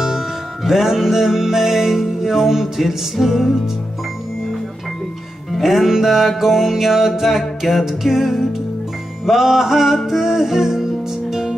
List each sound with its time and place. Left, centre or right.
0.7 s music: centre
5.6 s music: centre